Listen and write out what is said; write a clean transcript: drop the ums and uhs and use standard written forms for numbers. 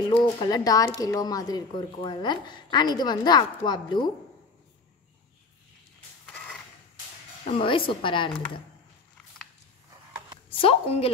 Yellow colour, dark yellow மாதிரி இருக்க ஒரு கலர். அண்ட் இது வந்து அக்வா ப்ளூ. ரொம்பவே சூப்பராக இருந்தது. ஸோ உங்கள்